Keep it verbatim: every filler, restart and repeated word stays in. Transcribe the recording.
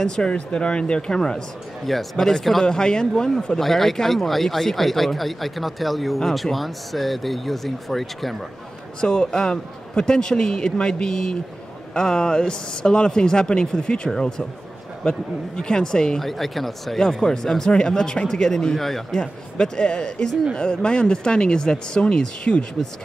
Sensors that are in their cameras. But Yes, but I it's for the cannot- high-end one, for the I, I, I, VariCam or I, I, I, secret or I, I cannot tell you which Ah, okay. ones uh, they're using for each camera. So um, potentially it might be uh, s- a lot of things happening for the future also. But you can't say. I, I cannot say. Yeah, of course. I'm sorry. I'm not trying to get any. Yeah, yeah. Yeah. But uh, isn't uh, my understanding is that Sony is huge with